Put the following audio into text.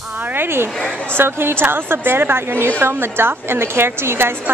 Alrighty, so can you tell us a bit about your new film, The Duff, and the character you guys play?